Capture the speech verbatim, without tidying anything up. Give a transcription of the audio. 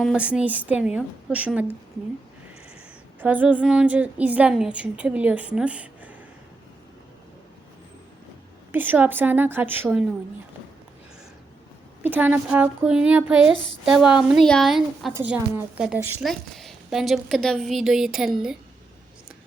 Olmasını istemiyor. Hoşuma gitmiyor. Fazla uzun olunca izlenmiyor çünkü, biliyorsunuz. Biz şu hapishaneden kaçış oyunu oynayalım. Bir tane parkur oyunu yaparız. Devamını yarın atacağım arkadaşlar. Bence bu kadar video yeterli.